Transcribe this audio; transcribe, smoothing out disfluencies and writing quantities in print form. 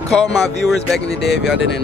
Called my viewers back in the day, if y'all didn't